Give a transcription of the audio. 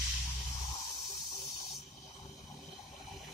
(no speech)